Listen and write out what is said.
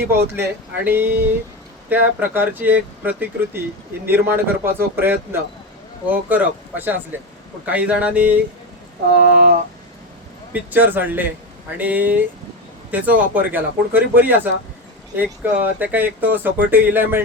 पावतले आनी त्या प्रकारची एक प्रतिकृती ही निर्माण करपाचो प्रयत्न हो करप अशें आसलें. पूण काही जाणांनी पिक्चर्स हाडले आनी तेचो वापर केला, पूण खरी बरी आसा. एक तेका एक तो सपोर्टीव इलेमेंट.